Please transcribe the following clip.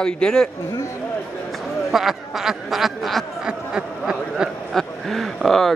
How he did it? Mm-hmm. Oh,